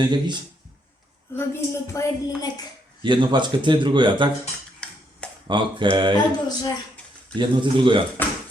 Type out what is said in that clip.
Jakiś? Robimy pojedynek. Jedną paczkę ty, drugą ja, tak? Okej. Albo że Jedną ty, drugą ja.